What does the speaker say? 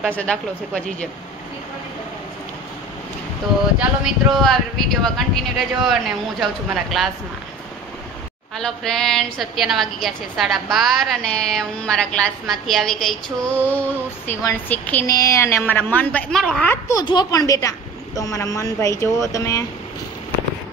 પાસે દાખલો શીખવા જઈએ. તો ચાલો મિત્રો, આ વિડીયોમાં કન્ટિન્યુ રહેજો અને હું જાઉં છું મારા ક્લાસમાં. હાલો ફ્રેન્ડ્સ, અત્યારના વાગી ગયા છે 12:30 અને હું મારા ક્લાસમાંથી આવી ગઈ છું સીવણ શીખીને. અને અમારા મનભાઈ, મારો હાથ તો જો પણ બેટા, તો અમારા મનભાઈ જુઓ તમે.